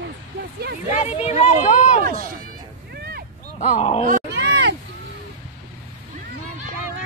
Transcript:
Yes, yes. Ready, be ready. Go! Oh. Yes.